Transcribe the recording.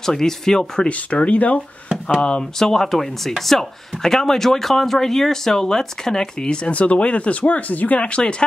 Like, these feel pretty sturdy though. So we'll have to wait and see. So I got my Joy-Cons right here, so let's connect these. And so the way that this works is you can actually attach